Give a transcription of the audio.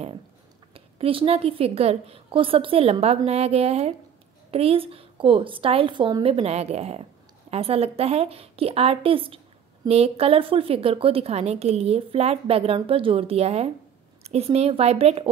कृष्णा की फिगर को सबसे लंबा बनाया गया है। ट्रीज को स्टाइल फॉर्म में बनाया गया है। ऐसा लगता है कि आर्टिस्ट ने कलरफुल फिगर को दिखाने के लिए फ्लैट बैकग्राउंड पर जोर दिया है। इसमें वाइब्रेंट।